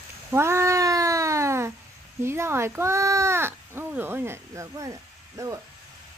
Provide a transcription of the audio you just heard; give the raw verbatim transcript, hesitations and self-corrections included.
Wow, Nhí giỏi quá. Ôi dồi ôi, giỏi quá. Đâu ạ?